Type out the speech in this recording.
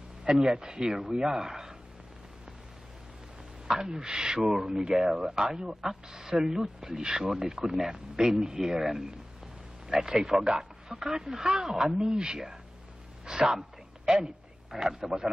And yet here we are. Are you sure, Miguel? Are you absolutely sure they couldn't have been here and, let's say, forgotten? Forgotten how? Amnesia. Something. Anything. Perhaps there was an